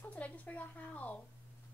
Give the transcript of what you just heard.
I just forgot how.